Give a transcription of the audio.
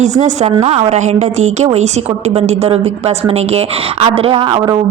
Business ಅನ್ನ ಅವರ ಹೆಂಡತಿಗೆ ವಹಿಸಿಕೊಟ್ಟು ಬಂದಿದ್ದರು ಬಿಗ್ ಬಾಸ್ ಮನೆಗೆ. ಆದರೆ ಅವರು.